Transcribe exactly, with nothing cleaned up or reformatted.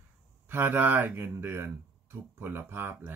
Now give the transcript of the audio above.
ถ้าได้เงินเดือนทุพพลภาพแล้ว